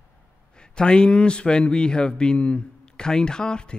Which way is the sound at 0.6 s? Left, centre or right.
Centre.